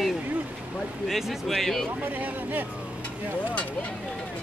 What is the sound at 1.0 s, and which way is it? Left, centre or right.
Speech, centre.